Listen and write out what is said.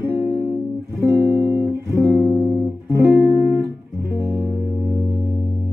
(no speech)